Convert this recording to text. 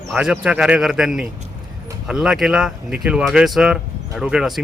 भाजपच्या कार्यकर्त्यांनी हल्ला केला. Nikhil Wagle sir, advocate Asim.